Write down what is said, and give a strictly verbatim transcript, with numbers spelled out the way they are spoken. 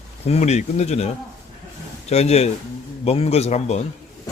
국물이 끝내주네요. 제가 이제 먹는 것을 한번.